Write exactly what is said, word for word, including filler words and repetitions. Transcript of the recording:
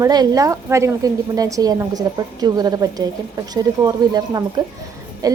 നമ്മുടെ എല്ലാ കാര്യങ്ങൾക്കും ഇൻഡിപെൻഡന്റ് ചെയ്യാൻ നമുക്ക് ചിലപ്പോൾ ടു വീലർ പറ്റുമായിരിക്കും. പക്ഷേ ഒരു ഫോർ വീലർ നമുക്ക്.